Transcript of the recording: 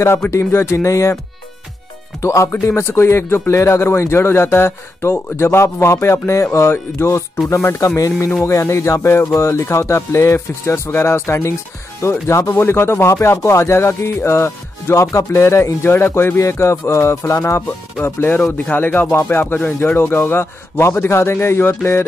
अगर आपकी टीम जो है चेन्नई है तो आपकी टीम में से कोई एक जो प्लेयर है अगर वो इंजर्ड हो जाता है तो जब आप वहाँ पे अपने जो टूर्नामेंट का मेन मेनू होगा, यानी कि जहाँ पे लिखा होता है प्ले, फिक्सचर्स वगैरह, स्टैंडिंग्स, तो जहाँ पे वो लिखा होता है वहाँ पे आपको आ जाएगा कि जो आपका प्लेयर है इंजर्ड है, कोई भी एक फलाना प्लेयर दिखा लेगा, वहाँ पे आपका जो इंजर्ड हो गया होगा वहाँ पे दिखा देंगे your player.